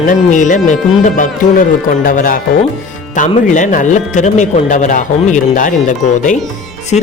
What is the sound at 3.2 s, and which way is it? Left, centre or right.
Music, left.